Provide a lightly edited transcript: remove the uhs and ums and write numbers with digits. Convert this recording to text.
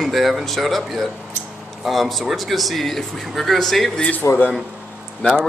They haven't showed up yet. So we're just gonna see if we're gonna save these for them. Now we're